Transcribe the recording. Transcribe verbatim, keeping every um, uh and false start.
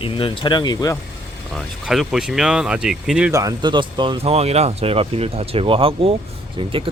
있는 차량이고요. 어, 가죽 보시면 아직 비닐도 안 뜯었던 상황이라 저희가 비닐 다 제거하고 지금 깨끗.